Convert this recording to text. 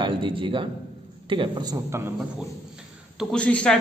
डाल दीजिएगा, ठीक है। प्रश्नोत्तर नंबर 4। तो कुछ इस टाइप।